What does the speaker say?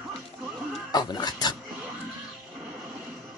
危なかった。